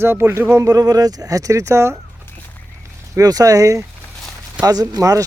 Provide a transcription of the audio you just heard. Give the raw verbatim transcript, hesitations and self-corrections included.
Poultry फार्मबरोबरच हॅचरीचा व्यवसाय आहे. आज महाराष्ट्र.